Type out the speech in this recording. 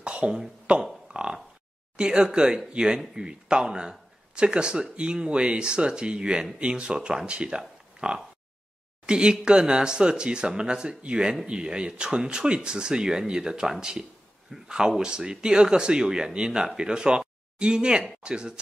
空洞啊。第二个缘与道呢，这个是因为涉及原因所转起的啊。第一个呢，涉及什么呢？是缘语而已，纯粹只是缘语的转起，毫无实义。第二个是有原因的，比如说意念就是。